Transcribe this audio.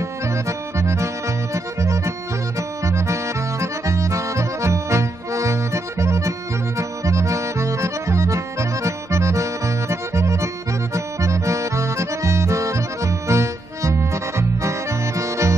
(no speech)